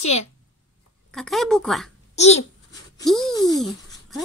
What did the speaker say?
Какая буква? И. И.